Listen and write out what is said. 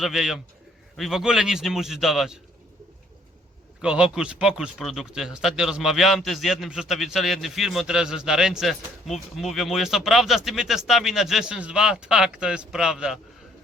Zdrowieją. I w ogóle nic nie musisz dawać. Tylko hokus pokus produkty. Ostatnio rozmawiałem też z jednym przedstawicielem jednej firmy, on teraz jest na ręce. Mówię mu, jest to prawda z tymi testami na Jessens 2? Tak, to jest prawda.